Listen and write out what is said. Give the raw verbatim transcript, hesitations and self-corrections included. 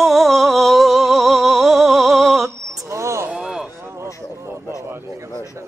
ما شاء الله ما شاء الله ما شاء الله.